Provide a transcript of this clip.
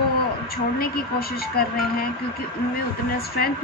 छोड़ने की कोशिश कर रहे हैं क्योंकि उनमें उतना स्ट्रेंथ।